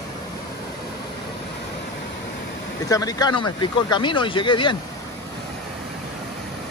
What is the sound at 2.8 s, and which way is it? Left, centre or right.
Speech, centre.